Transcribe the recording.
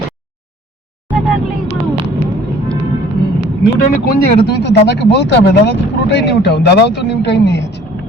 থাকলে নিউ টাউনে কোন জায়গাটা তুমি তো দাদাকে বলতে হবে, দাদা তো পুরোটাই নিউ টাউন, দাদাও তো নিউ টাউনেই আছে।